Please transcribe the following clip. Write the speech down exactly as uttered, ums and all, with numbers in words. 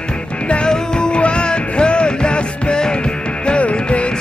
No one who loves me, who needs.